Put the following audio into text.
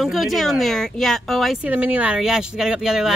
Don't go down there. Yeah. Oh, I see the mini ladder. Yeah, she's got to go up the other ladder.